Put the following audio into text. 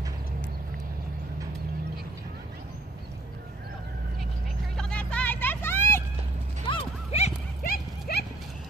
Make sure he's on that side, that side! Go! Kick, kick, kick!